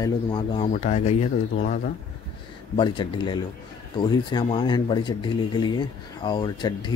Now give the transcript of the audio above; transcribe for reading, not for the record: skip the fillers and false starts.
लो, तुम्हारा गाँव उठाए गई है तो ये थोड़ा सा बड़ी चड्ढी ले लो। तो वही से हम आए हैं बड़ी चड्ढी ले के लिए। और चड्ढी।